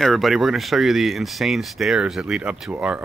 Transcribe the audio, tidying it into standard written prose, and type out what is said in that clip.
Hey everybody, we're going to show you the insane stairs that lead up to our